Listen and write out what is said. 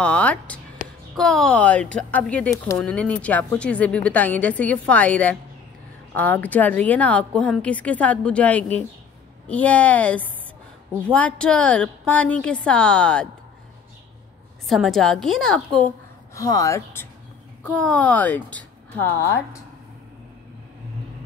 Hot, cold. अब ये देखो, उन्होंने नीचे आपको चीज़ें भी बताई हैं, जैसे ये फायर है, आग जल रही है ना, आग को हम किसके साथ बुझाएंगे? यस, वाटर, पानी के साथ। समझ आ गई ना आपको? Hot, cold, hot.